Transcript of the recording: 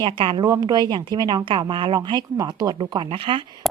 อาการร่วมด้วยอย่างที่แม่น้องกล่าวมาลองให้คุณหมอตรวจดูก่อนนะคะ